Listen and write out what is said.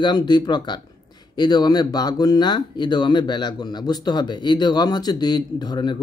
দুই প্রকার, ঈদগামে বাগুন্না, ঈদগামে বেলাগুন্না। বুঝতে হবে, ঈদগাম হচ্ছে দুই ধরনের।